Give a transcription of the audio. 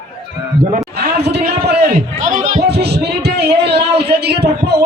আর যদি না পারেন 25 মিনিটে এই লাল যেদিকে থাকবো।